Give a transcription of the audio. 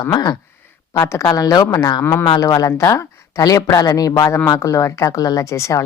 అమ్మ పాతకాలంలో మన అమ్మమ్మలు వాళ్ళంతా తలి ఎప్పడాలని బాదం ఆకులు అరిటాకులు అలా చేసేవాళ్ళు.